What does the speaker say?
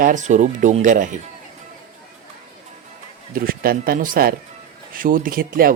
स्वरूप डोंगर आहे. दृष्टांतानुसार शोध घेतल्यावर.